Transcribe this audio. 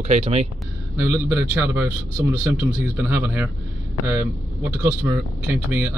Okay to me. Now a little bit of chat about some of the symptoms he's been having here. What the customer came to me